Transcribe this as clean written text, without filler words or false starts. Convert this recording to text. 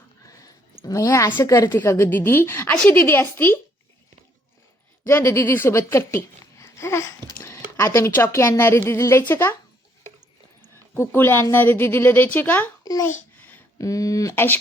मग असं करते का ग दीदी? अशी दीदी असती? जाऊन दे दीदी सोबत कट्टी. आता मी चॉकी आणणारे दीदीला द्यायचे का? कुकुले आणणारे दीदीला द्यायचे का? नाही. ऐश.